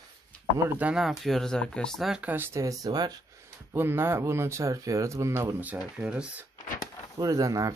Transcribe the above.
Burada ne yapıyoruz arkadaşlar? Kaç T'si var? Bununla bunu çarpıyoruz. Bununla bunu çarpıyoruz. Burada ne